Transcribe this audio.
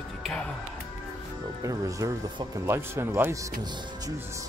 Well, better reserve the fucking lifespan of ice, because Jesus.